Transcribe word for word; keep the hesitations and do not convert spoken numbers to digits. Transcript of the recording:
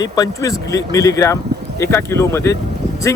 पंचवीस मिलीग्रॅम एका किलोमध्ये झिंक.